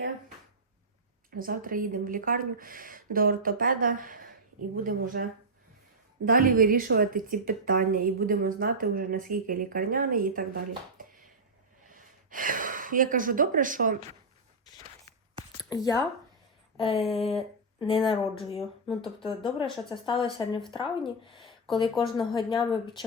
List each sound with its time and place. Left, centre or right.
1.3 s a woman's voice: right
6.2 s a woman's voice: right
14.8 s walk: right
15.7 s speech: centre
16.7 s a sound: centre
17.7 s speech: centre
21.2 s a sound: centre
22.4 s speech: centre